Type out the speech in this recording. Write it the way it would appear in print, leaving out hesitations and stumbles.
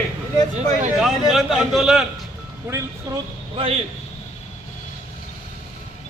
काम बंद आंदोलन पुढील सुरू राहील.